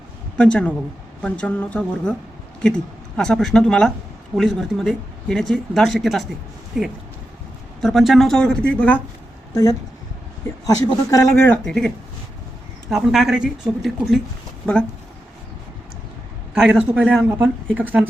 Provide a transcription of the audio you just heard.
95 बघू. 95चा वर्ग किती असा प्रश्न तुम्हाला पोलीस भरतीमध्ये येण्याची दाट शक्यता असते. ठीक आहे, तर 95चा वर्ग किती बघा. तर यात अशी पद्धत करायला वेळ लागते. ठीक आहे, तर आपण काय करायची सोपी ट्रिक कुठली बघा. काय घेत असतो पहिले आपण एकक स्थान.